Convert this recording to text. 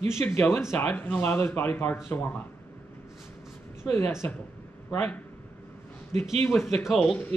You should go inside and allow those body parts to warm up. It's really that simple, right? The key with the cold